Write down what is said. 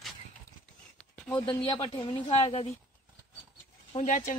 اودن دیاں پٹھے وی نہیں کھایا کدی۔ ہن جا۔